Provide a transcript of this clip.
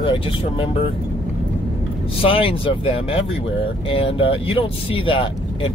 I just remember signs of them everywhere, and you don't see that in